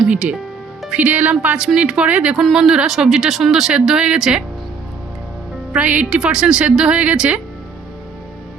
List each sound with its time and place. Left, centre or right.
0.1 s a woman's voice: centre
2.3 s speech: centre
5.7 s a woman's voice: centre